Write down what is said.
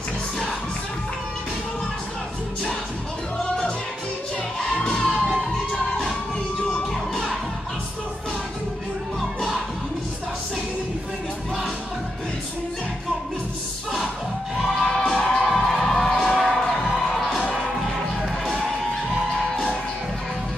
Stop. Step from the table when I start to chop. I'm on the Jack DJ. If you try to knock me, you'll get whacked. I stir fry you in my wok. You need to start shaking and your fingers pop. Like a bitch when you let go, Mr. Spot.